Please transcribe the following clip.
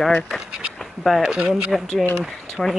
Dark, but we ended up doing 20